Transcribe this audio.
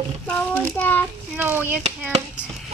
Borrow that? No, you can't.